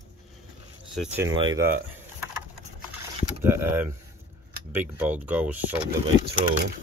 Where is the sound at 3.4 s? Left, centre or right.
Centre.